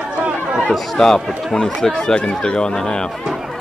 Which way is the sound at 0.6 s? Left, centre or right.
Centre.